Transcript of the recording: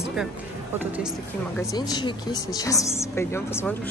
Вот тут есть такие магазинчики. Сейчас пойдем посмотрим,